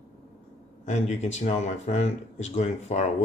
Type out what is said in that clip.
And you can see now my friend is going far away.